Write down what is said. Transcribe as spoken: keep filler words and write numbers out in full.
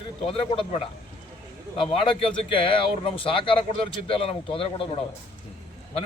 ತೊಂದರೆ ಕೊಡೋದು ಬೇಡ. ನಾವು ಮಾಡೋ ಕೆಲಸಕ್ಕೆ ಅವ್ರು ನಮ್ಗೆ ಸಹಕಾರ ಕೊಡೋದ್ರ ಚಿಂತೆ ಇಲ್ಲ, ನಮ್ಗೆ ತೊಂದರೆ ಕೊಡೋದು ಬೇಡ ಅವರು.